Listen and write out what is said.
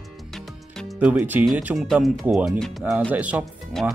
Từ vị trí trung tâm của những dãy shop.